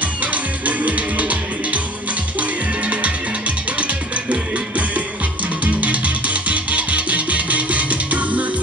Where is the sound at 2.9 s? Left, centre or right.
Right.